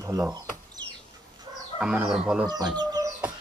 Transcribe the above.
ଭଲ, ଆମମାନଙ୍କର ଭଲ ପାଇଁ।